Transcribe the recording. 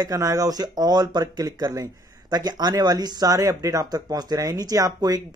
Icon आएगा, उसे all पर क्लिक कर लें ताकि आने वाली सारे अपडेट आप तक पहुंचते रहें। नीचे आपको एक